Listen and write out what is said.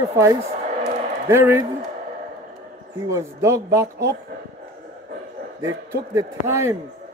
Sacrificed, buried, he was dug back up. They took the time.